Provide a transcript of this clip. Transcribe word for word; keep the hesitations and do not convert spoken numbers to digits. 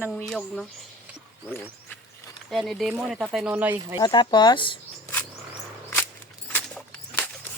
Ng niyog, no? Ano? Ayan, i-demo ni Tatay Nonoy. O, tapos?